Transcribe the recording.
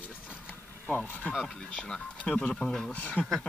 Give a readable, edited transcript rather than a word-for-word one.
Вау. Отлично. Мне тоже понравилось.